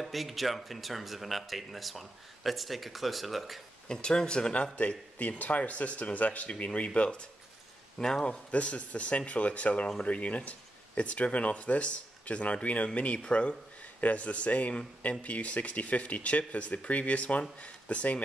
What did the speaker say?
A big jump in terms of an update in this one. Let's take a closer look. In terms of an update, the entire system has actually been rebuilt. Now, this is the central accelerometer unit. It's driven off this, which is an Arduino Mini Pro. It has the same MPU6050 chip as the previous one, the same